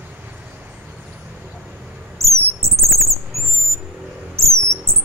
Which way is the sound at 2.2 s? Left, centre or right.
Right.